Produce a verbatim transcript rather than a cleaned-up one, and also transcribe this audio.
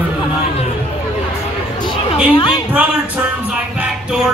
Than I did. In Big Brother terms, I backdoored.